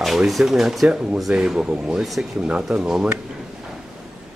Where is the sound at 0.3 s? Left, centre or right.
Centre.